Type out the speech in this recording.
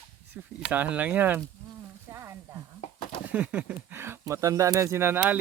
Isahan lang yan. Saan da? Matanda na yan si Nana Ali.